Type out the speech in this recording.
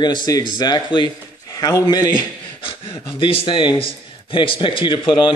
You're going to see exactly how many of these things they expect you to put on.